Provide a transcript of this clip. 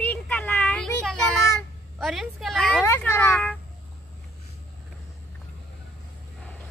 Pink color. Pink color. Orange color. Orange color.